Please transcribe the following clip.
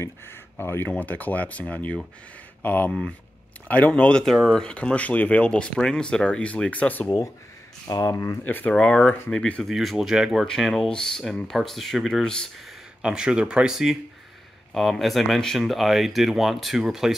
You don't want that collapsing on you. I don't know that there are commercially available springs that are easily accessible. If there are, maybe through the usual Jaguar channels and parts distributors, I'm sure they're pricey. As I mentioned, I did want to replace